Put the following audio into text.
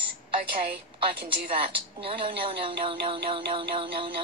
Okay, I can do that. No, no, no, no, no, no, no, no, no, no, no.